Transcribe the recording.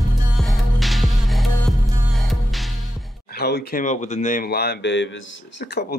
How we came up with the name Limebabe is a couple